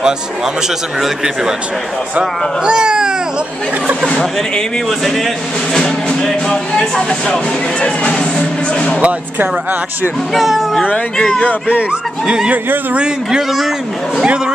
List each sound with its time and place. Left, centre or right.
2.1 s speech: centre
4.1 s speech: centre
4.8 s speech: centre
9.0 s speech: right
10.3 s speech: centre
10.8 s speech: left
12.9 s speech: centre